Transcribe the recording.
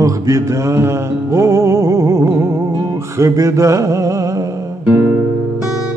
Ох, беда, ох, беда.